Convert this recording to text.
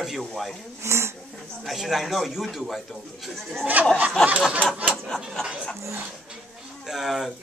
Of your wife. I said, I know you do, I told him.